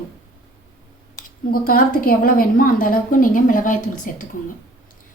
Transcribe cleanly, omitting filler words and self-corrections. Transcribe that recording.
உங்கள் காரத்துக்கு எவ்வளோ வேணுமோ அந்த அளவுக்கு நீங்கள் மிளகாய்த்தூள் சேர்த்துக்கோங்க.